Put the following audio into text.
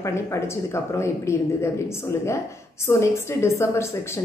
பண்ணி படித்ததுக்கப்புறம் எப்படி இருந்தது அப்படின்னு சொல்லுங்கள். So next December section.